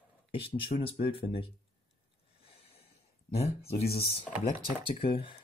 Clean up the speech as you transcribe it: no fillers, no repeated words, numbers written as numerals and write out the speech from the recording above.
Echt ein schönes Bild, finde ich. Ne? So dieses Black Tactical.